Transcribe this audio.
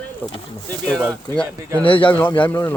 ဟုတ်ပြီဟုတ်ပါခင်ဗျနည်းနည်းရပြီနော်အများကြီးမလုပ်နဲ့။